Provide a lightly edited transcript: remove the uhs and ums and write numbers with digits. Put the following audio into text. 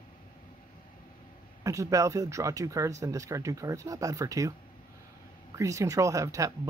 Enters the battlefield, draw 2 cards, then discard 2 cards. Not bad for 2. Creatures control have tap